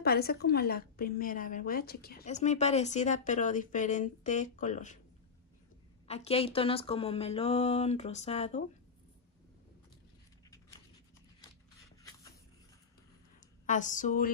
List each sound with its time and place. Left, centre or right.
0.0 s a woman's voice: left
6.0 s a woman's voice: left
12.0 s a sound: centre
13.7 s a woman's voice: left